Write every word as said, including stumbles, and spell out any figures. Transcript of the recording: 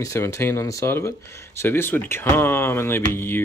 seventeen on the side of it. So this would commonly be used.